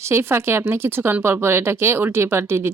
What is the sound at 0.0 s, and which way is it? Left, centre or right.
Speech, right.